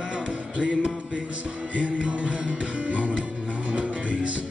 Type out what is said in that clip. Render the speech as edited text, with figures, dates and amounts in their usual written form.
Play my bass any old how. Mama don't allow no bass.